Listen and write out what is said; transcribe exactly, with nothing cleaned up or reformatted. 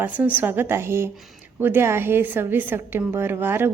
पासून स्वागत आहे. उद्या आहे सव्वीस सप्टेंबर, वार.